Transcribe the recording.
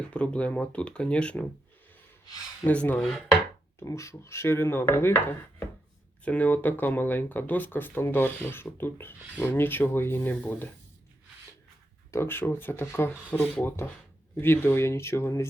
Проблем. А тут, звісно, не знаю. Тому що ширина велика. Це не отака маленька доска стандартна, що тут, ну, нічого їй не буде. Так що це така робота. Відео я нічого не